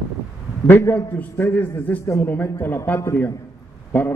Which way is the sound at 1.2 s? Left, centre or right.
Left.